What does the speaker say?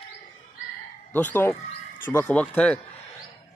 दोस्तों, सुबह का वक्त है।